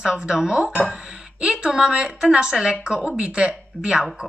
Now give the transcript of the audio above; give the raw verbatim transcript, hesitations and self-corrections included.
W domu. I tu mamy te nasze lekko ubite białko.